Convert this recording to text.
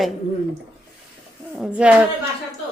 যাক।